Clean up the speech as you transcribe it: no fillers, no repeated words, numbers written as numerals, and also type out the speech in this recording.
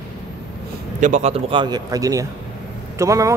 Dia bakal terbuka kayak gini ya. Cuma memang